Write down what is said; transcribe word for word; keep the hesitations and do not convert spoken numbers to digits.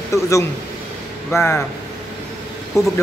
Tự dùng và khu vực.